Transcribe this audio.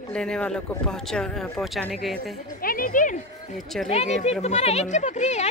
लेने वालों को पहुंचाने गए थे। ये चले गए ब्रह्म कमल।